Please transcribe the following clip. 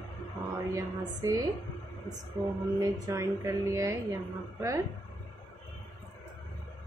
और यहाँ से इसको हमने जॉइन कर लिया है यहाँ पर।